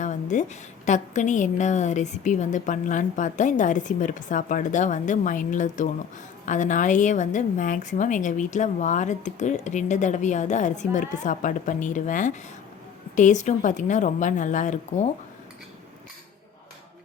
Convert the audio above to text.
வந்து டக்குன்னு என்ன ரெசிபி வந்து பண்ணலான்னு பார்த்தா இந்த அரிசி பருப்பு சாப்பாடு தான் வந்து மைண்டில் தோணும். அதனாலேயே வந்து மேக்ஸிமம் எங்கள் வீட்டில் வாரத்துக்கு 2 தடவையாவது அரிசி பருப்பு சாப்பாடு பண்ணிடுவேன். டேஸ்ட்டும் பார்த்திங்கன்னா ரொம்ப நல்லாயிருக்கும்.